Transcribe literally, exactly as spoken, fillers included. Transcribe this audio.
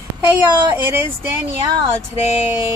Hey y'all, it is Danielle. Today.